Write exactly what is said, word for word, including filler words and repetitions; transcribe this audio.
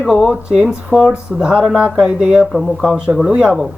ಚೇಮ್ಸ್ಫರ್ಡ್ ಸುಧಾರಣಾ ಕಾಯ್ದೆಯ ಪ್ರಮುಖಾಂಶಗಳು ಯಾವುವು?